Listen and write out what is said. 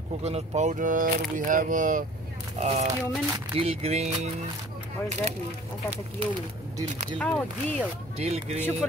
Coconut powder. We have a Cumin. Dill green. What does that mean? I thought the cumin. Dill green. Oh, Dill. Dill green. شوفوا.